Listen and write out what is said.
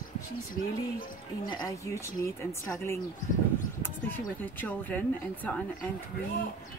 She's really in a huge need and struggling, especially with her children and so on. And we